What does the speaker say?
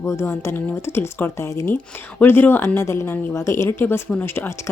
ಅಂತ ನಾನು ಇವತ್ತು ತಿಳಿಸ್ಕೊಡ್ತಾ ಇದ್ದೀನಿ. ಉಳಿದಿರೋ ಅನ್ನದಲ್ಲಿ ನಾನು ಇವಾಗ 2 ಟೇಬಲ್ ಸ್ಪೂನಷ್ಟು.